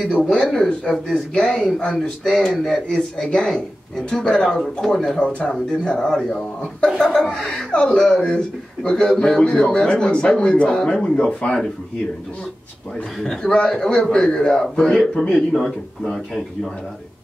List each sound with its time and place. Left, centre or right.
0.3 s speech: centre
2.4 s speech: centre
2.9 s speech: centre
5.2 s speech: left
12.9 s speech: centre